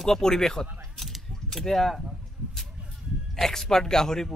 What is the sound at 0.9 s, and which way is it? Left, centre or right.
Keys jangling, centre.